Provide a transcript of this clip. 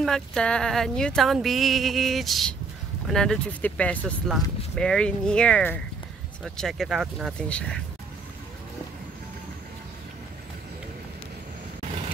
Mactan, Newtown Beach. 150 pesos lang. Very near. So check it out natin siya.